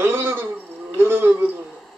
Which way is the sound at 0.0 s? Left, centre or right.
Right.